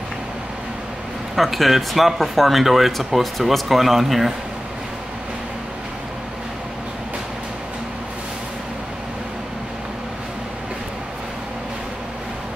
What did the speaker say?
Okay, it's not performing the way it's supposed to. What's going on here?